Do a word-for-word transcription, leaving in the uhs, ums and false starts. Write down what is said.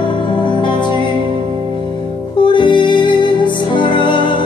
우리 사랑.